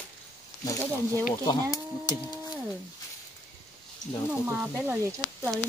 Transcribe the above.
Peb daws ntses ua ke na. Hnub no mas peb lom zem tshaj plaws li.